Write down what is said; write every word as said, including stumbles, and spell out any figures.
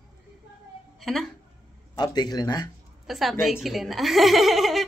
है ना? आप देख लेना, बस आप देख ही लेना।